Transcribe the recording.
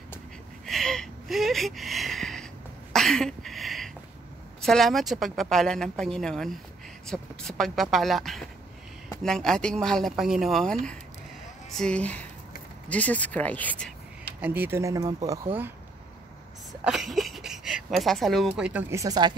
Salamat sa pagpapala ng Panginoon, sa pagpapala ng ating mahal na Panginoon, si Jesus Christ. Andito na naman po ako. Masasalubong ko itong isa sa aking